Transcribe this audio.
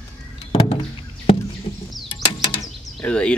There's the